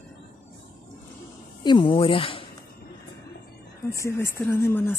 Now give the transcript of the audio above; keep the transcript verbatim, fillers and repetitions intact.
И море. Вот с левой стороны монастырь.